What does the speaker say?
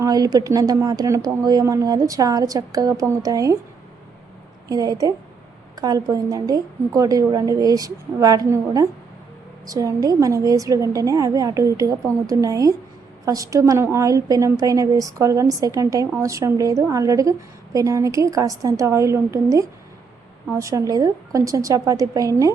Oil పెట్టినంత మాత్రాన పొంగవేయమని కాదు, చాలా చక్కగా పొంగుతాయి. ఇదైతే కాలిపోయిందండి. ఇంకోటి చూడండి, వేసి వాటిని కూడా చూడండి, మనం వేసుడు వెంటనే అవి అటు ఇటుగా పొంగుతున్నాయి. ఫస్ట్ మనం ఆయిల్ పెనం పైన వేసుకోవాలి, కానీ సెకండ్ టైం అవసరం లేదు. ఆల్రెడీ పెనానికి కాస్తంత ఆయిల్ ఉంటుంది, అవసరం లేదు. కొంచెం చపాతీ పైనే.